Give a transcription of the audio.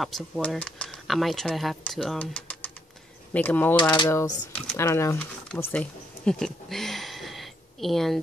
Drops of water. I might try to have to make a mold out of those. I don't know. We'll see. And